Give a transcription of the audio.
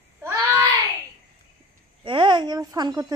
এই এবার স্নান করতে।